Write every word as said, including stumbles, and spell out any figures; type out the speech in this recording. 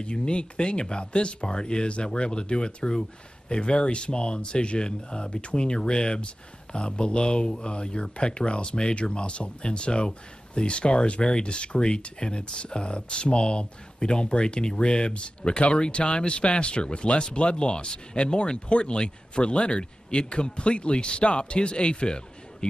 The unique thing about this part is that we're able to do it through a very small incision uh, between your ribs, uh, below uh, your pectoralis major muscle. And so the scar is very discreet and it's uh, small. We don't break any ribs. Recovery time is faster with less blood loss. And more importantly, for Leonard, it completely stopped his AFib. He